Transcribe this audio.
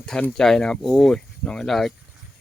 ทันใจนะครับ โอ้ยน้องไอดา